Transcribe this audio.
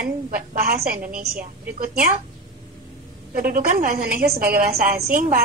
Bahasa Indonesia. Berikutnya, kedudukan bahasa Indonesia sebagai bahasa asing.